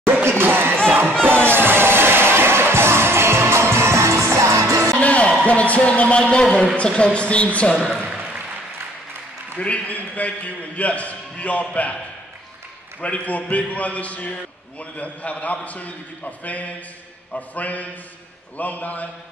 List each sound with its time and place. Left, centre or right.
0.3 s a sound: right
0.8 s crowd: right
1.4 s music: right
5.0 s a sound: left
5.4 s a man's voice: left
9.6 s a man's voice: left
13.0 s a man's voice: left